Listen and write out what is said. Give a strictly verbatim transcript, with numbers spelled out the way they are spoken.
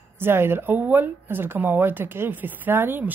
زائد الأول نزل كما هو y تكعيب في الثاني.